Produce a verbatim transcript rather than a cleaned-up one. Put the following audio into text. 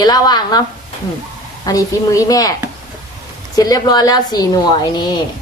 ลาว่างเนาะอืมอันนี้ฝีมืออีแม่ เสร็จเรียบร้อยแล้วสี่หน่วยนี่